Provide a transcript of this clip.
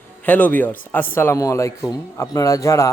Hello viewers, আসসালামু আলাইকুম। আপনারা যারা